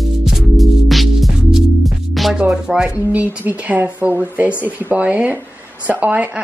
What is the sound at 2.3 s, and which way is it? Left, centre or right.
Music, centre.